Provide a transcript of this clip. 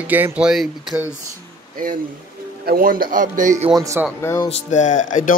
Gameplay because, and I wanted to update you on something else that I don't.